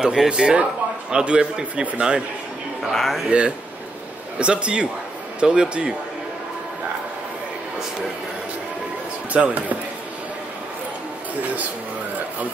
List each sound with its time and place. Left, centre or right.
0.0 s a man's voice: centre
2.9 s speech: centre
3.3 s a man's voice: right
9.3 s speech: right